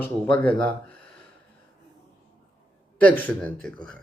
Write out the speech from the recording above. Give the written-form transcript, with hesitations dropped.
Uwagę na te przynęty, kochani.